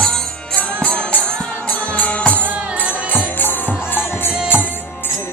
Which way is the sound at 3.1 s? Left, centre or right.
Left.